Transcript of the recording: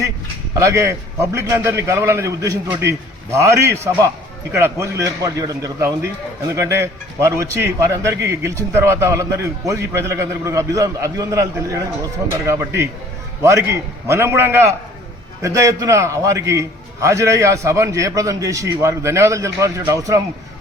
అలాగే పబ్లిక్ అందరినీ కలవాలనే ఉద్దేశంతో భారీ సభ ఇక్కడ కోస్గిలో ఏర్పాటు చేయడం జరుగుతూ ఉంది. ఎందుకంటే వారు వచ్చి వారందరికీ గెలిచిన తర్వాత వాళ్ళందరికీ కోస్గి ప్రజలకందరికీ కూడా అభివందనాలు తెలియజేయడానికి వస్తున్నారు కాబట్టి వారికి మనం కూడా పెద్ద ఎత్తున వారికి హాజరయ్యి ఆ సభను జయప్రదం చేసి వారికి ధన్యవాదాలు తెలపాల్సిన అవసరం.